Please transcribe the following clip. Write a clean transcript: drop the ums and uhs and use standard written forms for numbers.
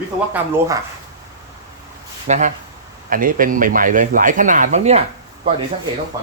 วิศวกรรมโลหะ นะฮะ อันนี้เป็นใหม่ ๆ เลยหลายขนาดมั้งเนี่ย ก็เดี๋ยวช่างเอกต้องขอ